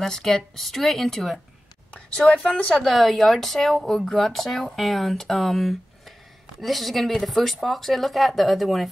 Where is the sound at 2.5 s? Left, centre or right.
Centre.